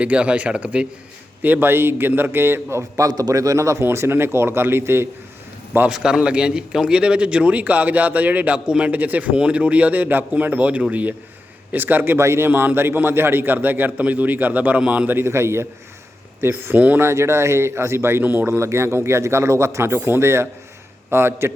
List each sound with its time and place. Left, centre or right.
0.0 s speech: right
1.4 s a man's voice: right
2.9 s a man's voice: right
3.8 s speech: right
5.9 s a man's voice: centre; by 12.2 s right
12.2 s speech: right
12.5 s a man's voice: right
15.1 s a man's voice: right
16.7 s speech: right
17.0 s speech: right
18.2 s speech: right
18.4 s speech: right